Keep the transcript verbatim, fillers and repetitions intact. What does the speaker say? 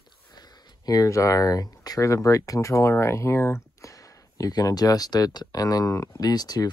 Here's our trailer brake controller right here. You can adjust it, and then these two